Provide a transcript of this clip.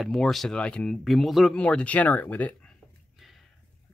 More so that I can be a little bit more degenerate with it.